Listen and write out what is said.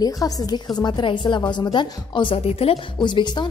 Xavfsizlik xizmati raisi lavozimidan ozod etilib, O'zbekiston.